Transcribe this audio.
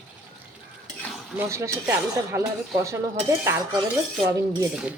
মশলার সাথে আলুটা ভালোভাবে কষানো হবে, তারপরে হলো সয়াবিন দিয়ে দেবো।